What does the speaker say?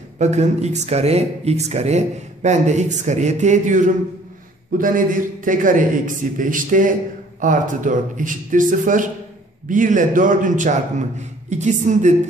Bakın x kare, x kare. Ben de x kareye t diyorum. Bu da nedir? T kare eksi 5t artı 4 eşittir 0. 1 ile 4'ün çarpımı. İkisini de